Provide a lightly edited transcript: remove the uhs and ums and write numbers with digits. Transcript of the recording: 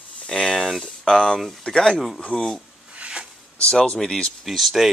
And the guy who sells me these stays.